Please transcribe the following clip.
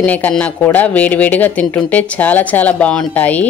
తినే కన్నా కూడా వేడివేడిగా తింటుంటే చాలా చాలా బాగుంటాయి.